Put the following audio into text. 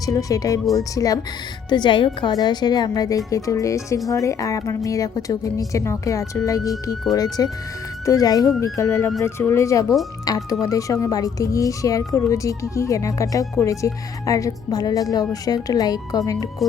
সেটাই বলছিলাম। তো যাই হোক, খাওয়া দাওয়া সেরে আমরা দেখে চলে এসেছি ঘরে। আর আমার মেয়ে দেখো চোখের নিচে নখের আঁচড় লাগিয়ে কী করেছে। তো যাই হোক, বিকালবেলা আমরা চলে যাব আর তোমাদের সঙ্গে বাড়িতে গিয়ে শেয়ার করবো যে কী কী কেনাকাটা করেছি। আর ভালো লাগলে অবশ্যই একটা লাইক কমেন্ট।